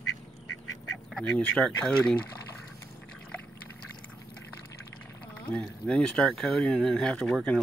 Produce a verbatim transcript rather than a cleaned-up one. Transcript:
And then you start coding. Yeah, then you start coding and then have to work in a